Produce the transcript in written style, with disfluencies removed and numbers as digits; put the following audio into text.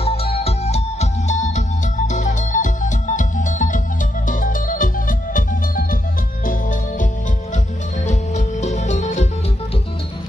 (no speech)